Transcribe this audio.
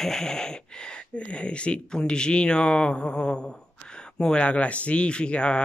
Sì, Punticino muove la classifica.